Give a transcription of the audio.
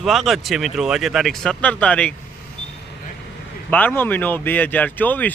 સ્વાગત છે મિત્રો. આજે તારીખ 17 તારીખ 12મો મહિનો 2024.